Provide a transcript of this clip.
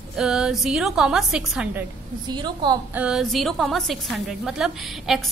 0, 600, 0, 600, मतलब x।